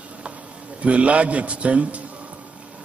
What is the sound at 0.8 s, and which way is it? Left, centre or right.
A man's voice, right.